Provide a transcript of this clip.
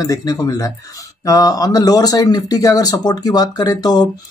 देखने को मिल रहा है। On the lower side Nifty के अगर सपोर्ट की बात करें तो